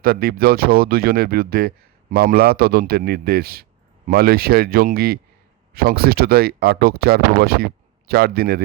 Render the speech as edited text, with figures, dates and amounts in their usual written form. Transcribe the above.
ডিপজল সহ দুজনের বিরুদ্ধে মামলা, তদন্তের নির্দেশ। মালয়েশিয়ার জঙ্গি সংশ্লিষ্টতায় আটক 4 প্রবাসী 4 দিনের।